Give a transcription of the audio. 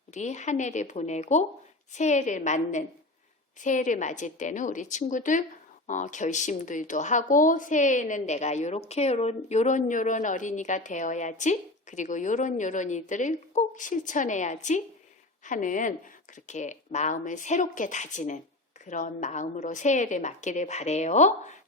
우리 한 해를 보내고 새해를 맞을 때는 우리 친구들 결심들도 하고 새해에는 내가 요렇게 요런 요런 어린이가 되어야지, 그리고 요런 요런 일들을 꼭 실천해야지 하는 그렇게 마음을 새롭게 다지는 그런 마음으로 새해를 맞기를 바래요.